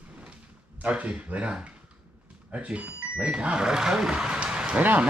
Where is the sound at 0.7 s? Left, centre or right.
Right; by 4.4 s centre.